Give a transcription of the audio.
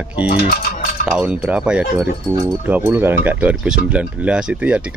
Lagi tahun berapa ya, 2020 kalau enggak 2019 itu ya di.